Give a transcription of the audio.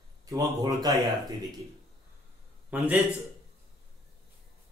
किंवा घोळका या अर्थी देखील. म्हणजेच.